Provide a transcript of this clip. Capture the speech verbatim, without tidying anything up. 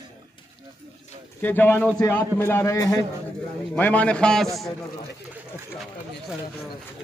के जवानों से हाथ मिला रहे हैं। मेहमान खास।